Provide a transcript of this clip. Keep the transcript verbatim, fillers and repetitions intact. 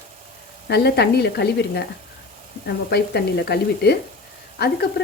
நல்லா தண்ணியில் கழுவிடுங்க. நம்ம பைப் தண்ணியில் கழுவிட்டு அதுக்கப்புறம்.